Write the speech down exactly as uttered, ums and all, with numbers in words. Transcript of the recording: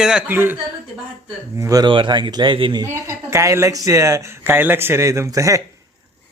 Clue. बहात्तर होते, बहात्तर. बरोबर सांगितलं आहे त्यांनी. काय लक्ष, काय लक्ष रे तुमचं हे.